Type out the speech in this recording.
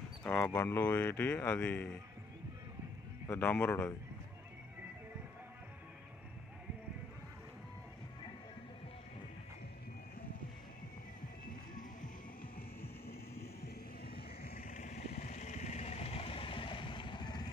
ఆ బండ్లు పోయేటి అది డాంబర్ రోడ్ అది.